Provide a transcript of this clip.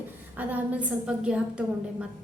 ಅದಾದಮೇಲೆ ಸ್ವಲ್ಪ ಗ್ಯಾಪ್ ತೊಗೊಂಡೆ. ಮತ್ತೆ.